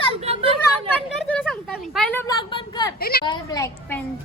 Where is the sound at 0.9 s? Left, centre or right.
Centre.